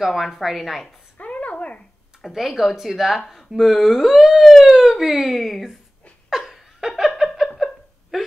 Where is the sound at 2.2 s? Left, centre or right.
Centre.